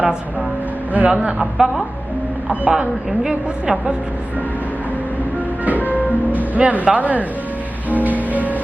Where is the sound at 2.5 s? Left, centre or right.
Right.